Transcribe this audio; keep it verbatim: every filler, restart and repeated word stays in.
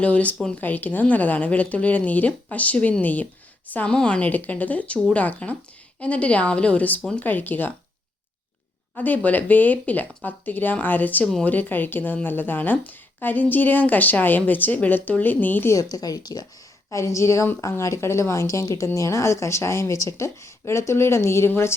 ഒരു സ്പൂൺ കഴിക്കുന്നത് നല്ലതാണ്. വെളുത്തുള്ളിയുടെ നീരും പശുവിൻ നെയ്യും സമമാണ് എടുക്കേണ്ടത്. ചൂടാക്കണം. എന്നിട്ട് രാവിലെ ഒരു സ്പൂൺ കഴിക്കുക. അതേപോലെ വേപ്പില പത്ത് ഗ്രാം അരച്ച് മോരിൽ കഴിക്കുന്നത് നല്ലതാണ്. കരിഞ്ജീരകം കഷായം വെച്ച് വെളുത്തുള്ളി നീര് ചേർത്ത് കഴിക്കുക. കരിഞ്ജീരകം അങ്ങാടിക്കടയിൽ വാങ്ങിക്കാൻ കിട്ടുന്നതാണ്. അത് കഷായം വെച്ചിട്ട് വെളുത്തുള്ളിയുടെ നീരും കൂടെ.